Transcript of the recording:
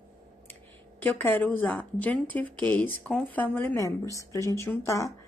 Que eu quero usar genitive case com family members, pra gente juntar.